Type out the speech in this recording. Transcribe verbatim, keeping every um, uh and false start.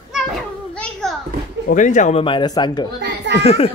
那为什么这个？我跟你讲，我们买了三个。我们买了三个。